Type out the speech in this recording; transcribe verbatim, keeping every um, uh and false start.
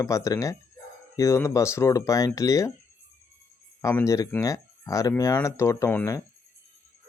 பார்த்துருங்க. இது வந்து பஸ் ரோடு பாயிண்ட்லேயே அமைஞ்சிருக்குங்க. அருமையான தோட்டம் ஒன்று.